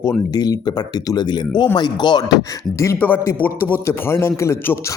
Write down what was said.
Deal পেপারটি তুলে দিলেন। ও মাই god! Deal পেপারটি পড়তে পড়তে ফরেন আঙ্কেলের চোখ।